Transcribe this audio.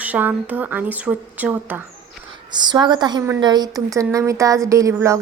शांत आणि स्वच्छ होता. स्वागत आहे मंडळी तुमचं नमिताज डेली ब्लॉग.